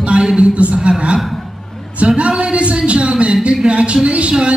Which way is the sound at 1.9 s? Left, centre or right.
Right.